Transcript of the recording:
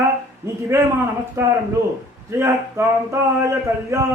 నీకివే మా నమస్కారములు. శ్రియకాంతాయ కళ్యాణ.